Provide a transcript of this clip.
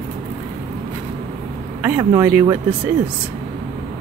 I have no idea what this is.